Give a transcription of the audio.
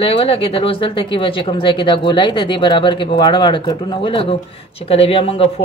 ولګېدل. اوس دلته کې به چې کوم ځای کې دا ګولای ده، دې برابر کې به واړه واړه کټونه ولګو چې کله بیا موږ.